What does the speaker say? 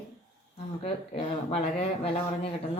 നമുക്ക് വളരെ വില കുറഞ്ഞ് കിട്ടുന്ന.